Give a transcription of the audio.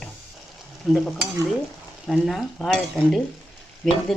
இந்த பக்கம் வந்து நல்லா வாழைத்தண்டு வெந்து.